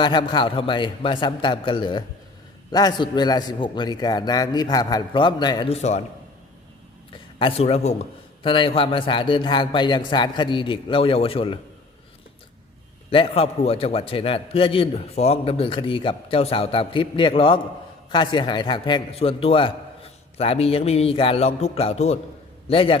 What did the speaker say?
มาทำข่าวทำไมมาซ้ำตามกันเหรอ ล่าสุดเวลา 16 นาฬิกานางนิพาพันธ์พร้อมนายอนุสรณ์ อสุรพงศ์ทนายความอาสาเดินทางไปยังศาลคดีเด็กและเยาวชน และครอบครัวจังหวัดชัยนาทเพื่อยื่นฟ้องดำเนินคดีกับเจ้าสาวตามคลิปเรียกร้องค่าเสียหายทางแพ่งส่วนตัว สามียังไม่มีการร้องทุกข์กล่าวโทษ และยัง